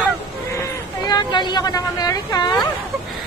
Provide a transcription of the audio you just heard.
Ayan, galing ako ng Amerika.